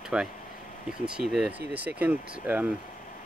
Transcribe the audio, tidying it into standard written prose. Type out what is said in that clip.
Way. You can see the second.